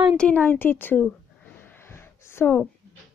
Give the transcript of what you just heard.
1992. So.